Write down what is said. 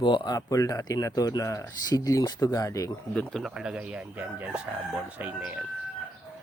Apple natin na to na seedlings to galing. Doon to nakalagay yan, dyan sa bonsai na yan.